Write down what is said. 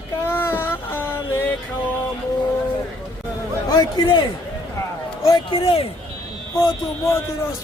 কারে খাওয়ামো? ওই কিরে, ওই কিরে, মধু মধু রস।